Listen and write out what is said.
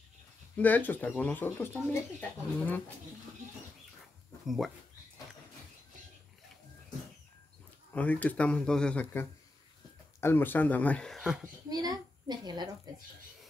De hecho, está con nosotros también. De hecho, está con nosotros también. Bueno. Así que estamos entonces acá almorzando, Mari. Mira, me regalaron fresco.